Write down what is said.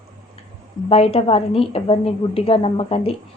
బయట వారిని ఎవరిని గుడ్డిగా నమ్మకండి.